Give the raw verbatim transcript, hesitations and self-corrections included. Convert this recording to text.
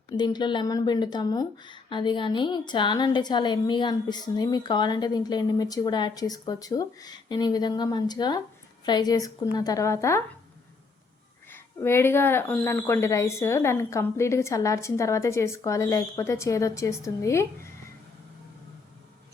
దీంట్లో లెమన్ పిండుతాము, అది కానీ చాలా అంటే చాలా ఎమ్మీగా అనిపిస్తుంది. మీకు కావాలంటే దీంట్లో ఎండుమిర్చి కూడా యాడ్ చేసుకోవచ్చు. నేను ఈ విధంగా మంచిగా ఫ్రై చేసుకున్న తర్వాత, వేడిగా ఉందనుకోండి రైస్, దాన్ని కంప్లీట్గా చల్లార్చిన తర్వాతే చేసుకోవాలి, లేకపోతే చేదొచ్చేస్తుంది.